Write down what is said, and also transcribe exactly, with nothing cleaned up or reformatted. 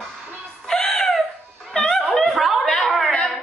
I'm so proud of her.